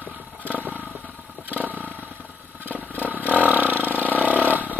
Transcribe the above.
(no speech)